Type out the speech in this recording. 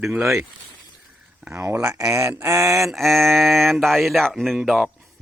ดึงเลย เอาละ แอน แอน แอน ได้แล้วหนึ่งดอก